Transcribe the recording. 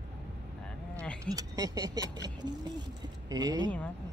Hey.